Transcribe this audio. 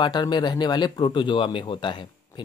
Water में रहने वाले प्रोटोजोआ में होता है।